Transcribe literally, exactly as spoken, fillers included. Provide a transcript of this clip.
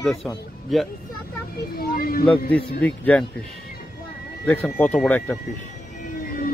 This one. Yeah. Look, this big giant fish. দেখছেন কত বড় একটা ফিশ।